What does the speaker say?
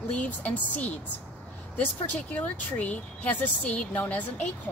Leaves, and seeds. This particular tree has a seed known as an acorn.